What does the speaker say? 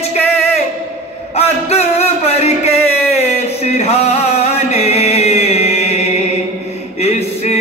के अकबर के सिरहाने इस।